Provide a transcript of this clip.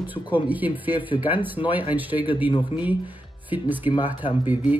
Zu kommen. Ich empfehle für ganz Neueinsteiger, die noch nie Fitness gemacht haben,